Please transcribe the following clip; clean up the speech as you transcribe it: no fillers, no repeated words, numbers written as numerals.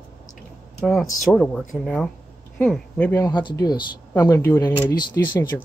Well, it's sort of working now. Maybe I don't have to do this. I'm going to do it anyway. These things are